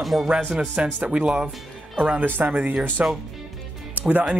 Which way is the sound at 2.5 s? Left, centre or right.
Right.